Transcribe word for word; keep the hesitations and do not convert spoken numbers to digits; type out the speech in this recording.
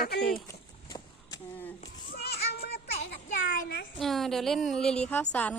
โอเค แม่เอามือแตะกับยายนะ เออเดี๋ยวเล่นลีลีข้าวสาร.